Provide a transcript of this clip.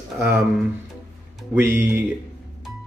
We